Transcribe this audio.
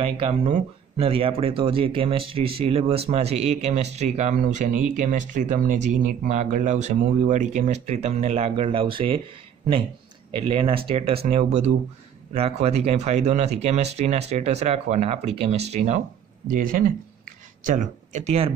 કાંઈ કામનું નથી. આપણે તો જે કેમેસ્ટ્રી સિલેબસમાં છે એ કેમેસ્ટ્રી કામનું છે ને એ કેમેસ્ટ્રી તમને જી નીટમાં આગળ લાવશે, મૂવીવાળી કેમેસ્ટ્રી તમને આગળ લાવશે નહીં. એટલે એના સ્ટેટસને એવું બધું રાખવાથી કંઈ ફાયદો નથી. કેમેસ્ટ્રીના સ્ટેટસ રાખવાના, આપણી કેમેસ્ટ્રીના જે છે ને. ચાલો, એ ત્યાર.